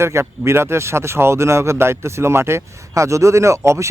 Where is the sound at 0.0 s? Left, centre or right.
Right.